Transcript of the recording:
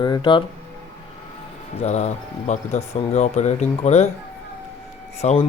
Operator যারা বাপিদার সঙ্গে operating করে সাউন্ড।